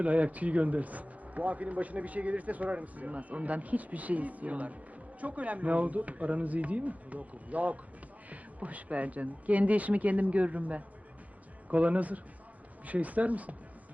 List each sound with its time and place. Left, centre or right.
0.0 s speech: right